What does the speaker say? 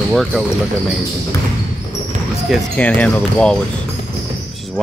The workout would look amazing. These kids can't handle the ball, which is why.